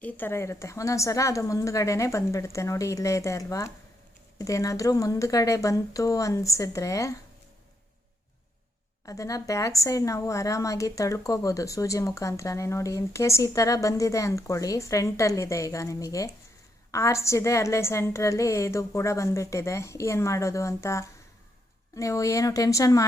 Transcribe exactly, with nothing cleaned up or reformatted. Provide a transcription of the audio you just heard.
ಈ ಥರ ಇರುತ್ತೆ. ಒಂದೊಂದು ಸಲ ಅದು ಮುಂದ್ಗಡೆನೇ ಬಂದುಬಿಡುತ್ತೆ ನೋಡಿ, ಇಲ್ಲೇ ಇದೆ ಅಲ್ವಾ. ಇದೇನಾದರೂ ಮುಂದ್ಗಡೆ ಬಂತು ಅನಿಸಿದ್ರೆ ಅದನ್ನು ಬ್ಯಾಕ್ ಸೈಡ್ ನಾವು ಆರಾಮಾಗಿ ತಳ್ಕೋಬೋದು ಸೂಜಿ ಮುಖಾಂತರನೇ. ನೋಡಿ, ಇನ್ ಕೇಸ್ ಈ ಥರ ಬಂದಿದೆ ಅಂದ್ಕೊಳ್ಳಿ, ಫ್ರಂಟಲ್ಲಿದೆ ಈಗ ನಿಮಗೆ ಆರ್ಚ್ ಇದೆ, ಅಲ್ಲೇ ಸೆಂಟ್ರಲ್ಲಿ ಇದು ಕೂಡ ಬಂದುಬಿಟ್ಟಿದೆ. ಏನು ಮಾಡೋದು ಅಂತ ನೀವು ಏನು ಟೆನ್ಷನ್.